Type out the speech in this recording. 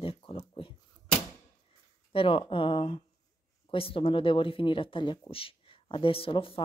Eccolo qui. Però questo me lo devo rifinire a tagliacuci. Adesso l'ho fatto.